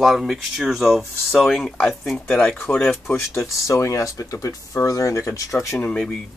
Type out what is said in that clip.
A lot of mixtures of sewing. I think that I could have pushed the sewing aspect a bit further into construction and maybe